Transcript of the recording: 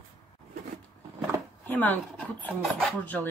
Hemen kutumuzu kurcalayalım.